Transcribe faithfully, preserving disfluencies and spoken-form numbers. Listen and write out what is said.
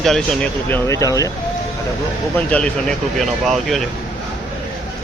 ચાલીસો ને એક રૂપિયાનો વેચાણો છે. આ ઢગલો ઓગણચાલીસો ને એક રૂપિયાનો ભાવ થયો છે.